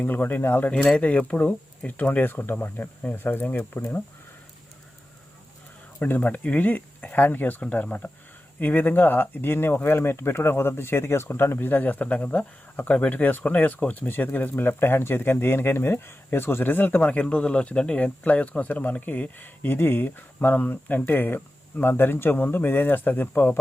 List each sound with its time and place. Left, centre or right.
0.0 s speech: left
0.9 s speech: centre
6.0 s speech: left